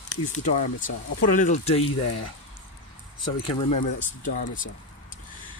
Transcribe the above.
Is the diameter. I'll put a little D there so we can remember that's the diameter.